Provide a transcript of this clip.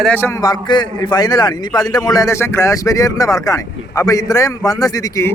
ഏകദേശം വർക്ക് ഫൈനലാണ്. ഇനിയിപ്പോൾ അതിന്റെ മുകളിൽ ഏകദേശം ക്രാഷ് ബാരിയറിന്റെ വർക്കാണ്. അപ്പോൾ ഇത്രയും വന്ന സ്ഥിതിക്ക്